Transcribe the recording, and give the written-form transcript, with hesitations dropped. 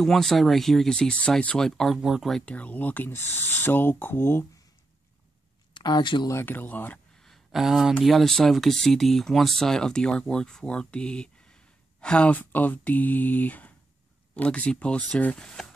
One side right here, you can see Sideswipe artwork right there, looking so cool. I actually like it a lot. On the other side, we can see the one side of the artwork for the half of the Legacy poster.